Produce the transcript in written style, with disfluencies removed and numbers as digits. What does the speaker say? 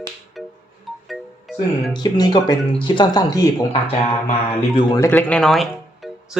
ซึ่งคลิปนี้ก็เป็นคลิปสั้นๆที่ผมอาจจะมารีวิวเล็กๆ น้อยๆ